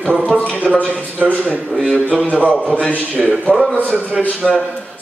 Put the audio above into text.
W polskiej debacie historycznej dominowało podejście polonocentryczne.